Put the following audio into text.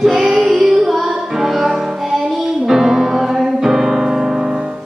Tear you apart anymore.